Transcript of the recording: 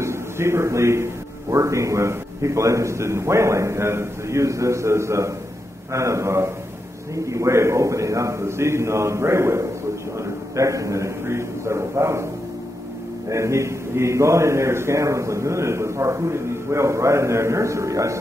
Secretly working with people interested in whaling and to use this as a kind of a sneaky way of opening up the season on gray whales, which under protection had increased to several thousand. And he'd gone in there to Scanlon's Lagoon and was harpooning these whales right in their nursery. I